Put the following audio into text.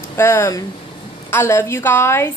I love you guys.